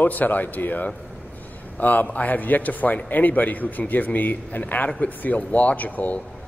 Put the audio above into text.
That idea, I have yet to find anybody who can give me an adequate theological